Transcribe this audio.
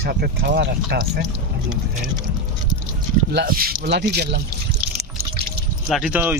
সাথে থাওয়ার একটা আছে ওর মধ্যে। লাঠি গেলাম। লাঠি তো ওই।